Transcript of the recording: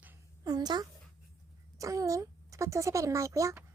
먼저 점님 투바투 세배 림바이고요.